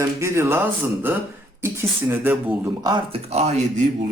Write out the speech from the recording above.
Biri lazımdı. İkisini de buldum. Artık A7'yi buluyorum.